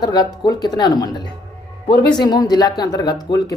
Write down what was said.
अंतर्गत कुल कितने अनुमंडल है? पूर्वी सिंहभूम जिला के अंतर्गत कुल।